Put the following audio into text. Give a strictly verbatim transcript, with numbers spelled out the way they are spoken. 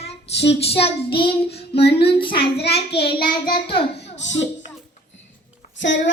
शिक्षक दिन म्हणून साजरा केला जातो. शि सर्व.